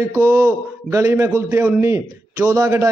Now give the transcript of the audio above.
को गली में खुलती है 19, 14 के।